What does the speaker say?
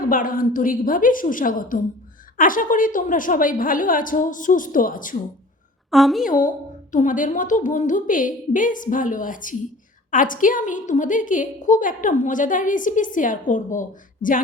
একবার আন্তরিকভাবে সুস্বাগতম। আশা করি তোমরা সবাই ভালো আছো, সুস্থ আছো। আমিও তোমাদের মতো বন্ধু পেয়ে বেশ ভালো আছি। আজকে আমি তোমাদেরকে খুব একটা মজাদার রেসিপি শেয়ার করব।